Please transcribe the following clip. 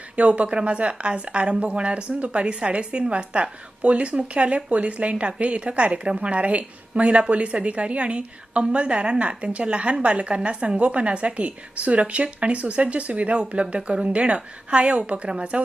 या उपक्रमाचा आज आरंभ होणार असून दुपारी 3:30 वाजता पोलीस मुख्यालय, पोलीस लाईन, टाकळी इथं कार्यक्रम होणार आहे. महिला पोलीस अधिकारी आणि अंमलदारांना त्यांच्या लहान बालकांना संगोपनासाठी सुरक्षित आणि सुसज्ज सुविधा उपलब्ध करून देणं हा या उपक्रमाचा.